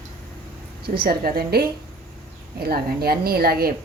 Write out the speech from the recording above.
చూశారు కదండి, ఇలాగండి అన్నీ ఇలాగే.